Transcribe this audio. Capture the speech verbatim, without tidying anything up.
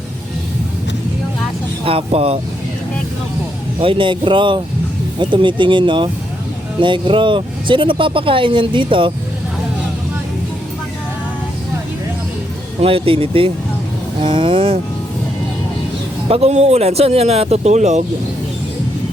Yung aso po. Apo. Negro po. Oy, negro. Ay, tumitingin, no? Negro. Sino napapakain yan dito? Mga utility. Ah. Pag umuulan, saan yan natutulog?